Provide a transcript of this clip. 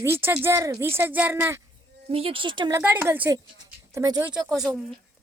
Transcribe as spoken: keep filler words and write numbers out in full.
વીસ હજાર વીસ હજારના મ્યુઝિક સિસ્ટમ લગાડી ગયેલ છે, તમે જોઈ શકો છો.